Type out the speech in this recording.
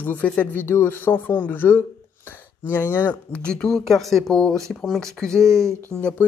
Je vous fais cette vidéo sans fond de jeu, ni rien du tout, car c'est aussi pour m'excuser qu'il n'y a pas eu.